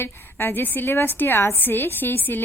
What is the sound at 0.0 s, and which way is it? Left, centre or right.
A woman's voice, left.